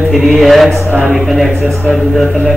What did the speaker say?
3x আর এখানে x square যদি তাহলে।